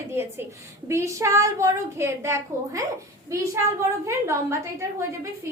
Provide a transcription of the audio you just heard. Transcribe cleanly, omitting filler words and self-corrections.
দিয়েছি। বিশাল বড় ঘের দেখো, হ্যাঁ, বিশাল বড় ঘের, লম্বাটা এটার হয়ে যাবে।